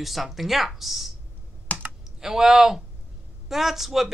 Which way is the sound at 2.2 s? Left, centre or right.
Centre.